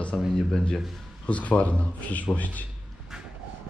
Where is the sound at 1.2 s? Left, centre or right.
Left.